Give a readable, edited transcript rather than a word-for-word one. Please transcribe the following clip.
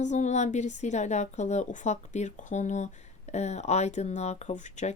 Olan birisiyle alakalı ufak bir konu aydınlığa kavuşacak.